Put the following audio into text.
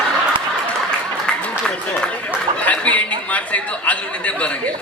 Happy ending ಮಾಡ್ತಾ ಇದ್ದು, ಆದ್ರೂ ನಿದ್ದೆ ಬರಂಗಿಲ್ಲ.